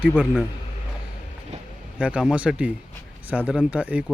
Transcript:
भरणं ह्या कामासाठी साधारणतः एक.